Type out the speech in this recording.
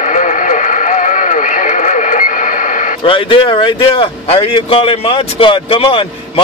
Right there, right there. I hear you calling Mod Squad. Come on.